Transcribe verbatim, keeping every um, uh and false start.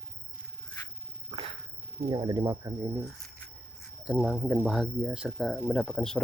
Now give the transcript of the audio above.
Yang ada di makam ini tenang dan bahagia serta mendapatkan surga.